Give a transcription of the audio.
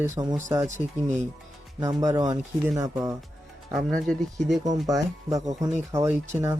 সমস্যা আছে কি নেই। নাম্বার 1, খিদে না পাওয়া। আপনার যদি খিদে কম পায় বা কখনোই খাওয়ার ইচ্ছে না।